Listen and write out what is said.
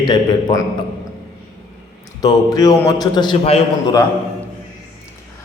টাইপের পোনা। তো প্রিয় মৎস্যচাষী ভাই ও বন্ধুরা,